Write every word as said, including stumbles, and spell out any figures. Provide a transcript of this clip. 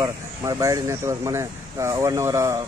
મારા બાયડીને તો મને અવારનવાર.